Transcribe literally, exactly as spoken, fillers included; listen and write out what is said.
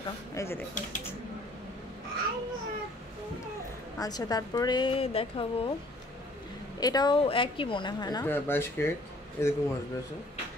এই যে দেখুন। আচ্ছা, তারপরে দেখাবো, এটাও একই মনে হয় না? এটা বাইশ ক্যারেট এরকম আসবে।